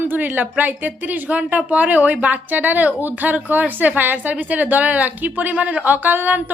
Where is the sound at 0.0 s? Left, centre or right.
Right.